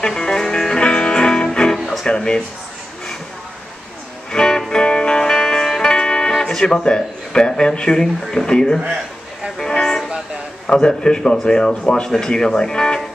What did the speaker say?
That was kind of mean. You guys hear about that Batman shooting at the theater? Everyone heard about that. I was at Fishbones today and I was watching the TV. I'm like,